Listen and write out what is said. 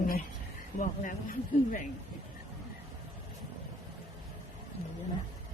บอกแล้วว่าแบ่ง เยอะนะ